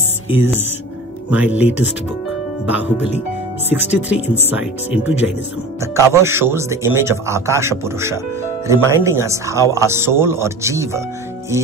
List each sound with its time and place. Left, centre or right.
0.3 s speech: centre
2.8 s speech: left
3.6 s speech: centre